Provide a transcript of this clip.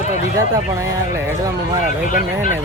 તો દીધા હતા, પણ અહીંયા આગળ હેડવામાં મારા ભાઈબંધને હે ને.